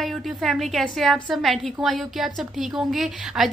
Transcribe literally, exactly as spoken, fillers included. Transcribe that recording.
YouTube family, कैसे हैं आप सब? मैं ठीक हूँ, I hope कि आप सब ठीक होंगे। आज।